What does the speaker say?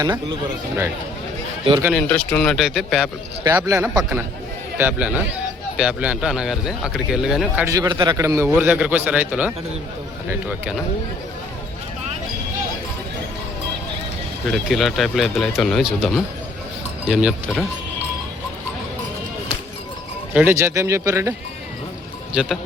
అన్న? రైట్. ఎవరికైనా ఇంట్రెస్ట్ ఉన్నట్టయితే పేపలేనా పక్కన పేపలేనా? పేపలే అంటే అన్నగారిది. అక్కడికి వెళ్ళి కానీ కడి చూపెడతారు అక్కడ మీ ఊరి దగ్గరకు వస్తే రైతులు. రైట్, ఓకేనా. ఇక్కడ కిలో టైప్లో ఎద్దులు అయితే ఉన్నాయి, చూద్దాము ఏం చెప్తారు. రెడీ జత ఏం చెప్పారు రెడీ జత?